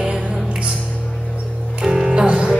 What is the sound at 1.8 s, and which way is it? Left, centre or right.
Music, centre.